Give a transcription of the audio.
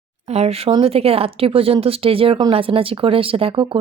আর সন্ধ্যে থেকে রাত্রি পর্যন্ত স্টেজে এরকম নাচানাচি করে এসে দেখো।